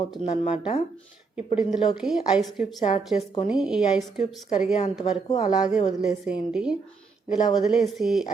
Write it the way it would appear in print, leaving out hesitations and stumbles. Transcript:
అవుతుందన్నమాట. ఇప్పుడు ఇందులోకి ice cubes add చేసుకొని ఈ ఐస్ క్యూబ్స్ కరిగేంత వరకు అలాగే వదిలేసేయండి. ఇలా వదిలేసి.